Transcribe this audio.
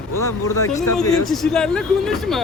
Ulan burada kitap Tanımadığın veriyoruz. kişilerle konuşma.